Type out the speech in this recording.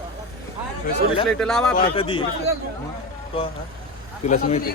Police light लावा. कधी? तुलाच माहिती.